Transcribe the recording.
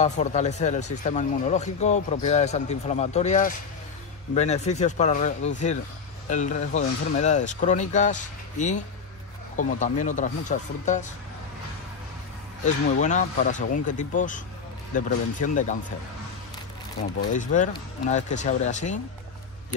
A fortalecer el sistema inmunológico, propiedades antiinflamatorias, beneficios para reducir el riesgo de enfermedades crónicas y, como también otras muchas frutas, es muy buena para según qué tipos de prevención de cáncer. Como podéis ver, una vez que se abre así,